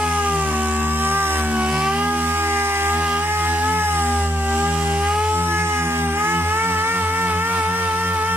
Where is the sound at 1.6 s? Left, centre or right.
Right.